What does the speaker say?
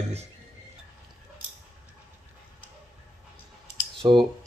This. So.